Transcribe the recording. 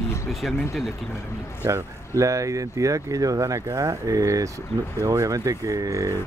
Y especialmente el destino de la miel. Claro, la identidad que ellos dan acá es obviamente que